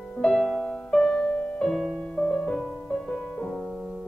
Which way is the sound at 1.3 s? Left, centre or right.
Left.